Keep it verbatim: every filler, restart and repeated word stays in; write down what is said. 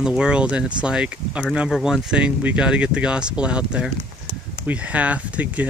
The world, and it's like our number one thing, we got to get the gospel out there. We have to get